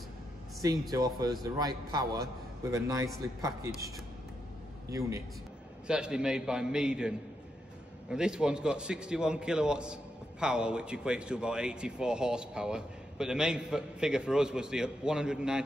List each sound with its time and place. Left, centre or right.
0.6 s a man's voice: centre
5.9 s speech: centre